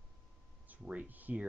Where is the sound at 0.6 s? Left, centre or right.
Right.